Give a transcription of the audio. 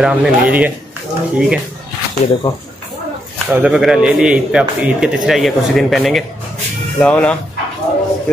हमने ले लिए, ठीक है। ये देखो ट्राउज़र वगैरह ले लिए ईद पे, आप ईद के तीसरा ये कुछ दिन पहनेंगे। लाओ ना।